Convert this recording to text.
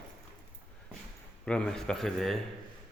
Bura mətbəxidir.